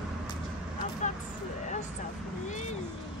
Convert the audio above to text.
Aber zuerst auf Lilly.